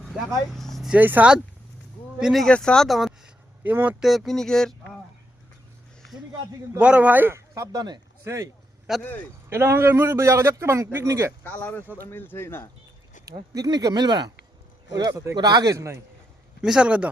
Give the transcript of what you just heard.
দেখাই। সেই স্বাদ, পিনিকের স্বাদ। আমার এই মুহূর্তে পিনিকের বড় ভাই। সাবধানে। সেই। এটা আমাদের মুরব্বী জায়গা দেখতে পান পিকনিকে। কালারের সাথে মিলছেই না। পিকনিকে মিলবে না, ওটা আগের। মিশাল করে দাও।